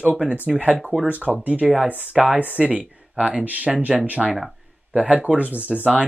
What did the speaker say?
Opened its new headquarters called DJI Sky City in Shenzhen, China. The headquarters was designed